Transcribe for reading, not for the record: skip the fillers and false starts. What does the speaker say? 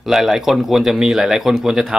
หลายๆ คนควรจะมีหลายๆ คนควรจะท